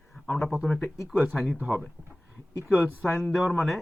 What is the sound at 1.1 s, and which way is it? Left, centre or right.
Speech, right.